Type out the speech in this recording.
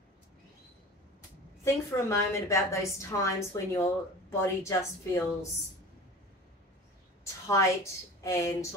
Think for a moment about those times when your body just feels tight and